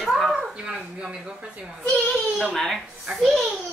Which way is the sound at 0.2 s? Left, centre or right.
Centre.